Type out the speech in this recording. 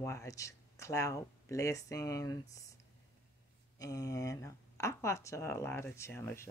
Watch Cloud Blessings, and I watch a lot of channels,